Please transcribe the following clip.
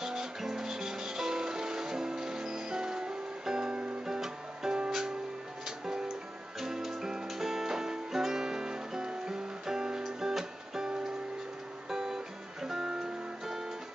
(no speech)